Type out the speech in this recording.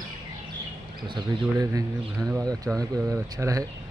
तो सभी जुड़े रहेंगे, धन्यवाद। चैनल को अगर अच्छा रहे।